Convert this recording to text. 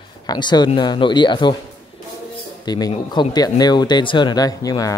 Hãng sơn nội địa thôi. Thì mình cũng không tiện nêu tên sơn ở đây, nhưng mà.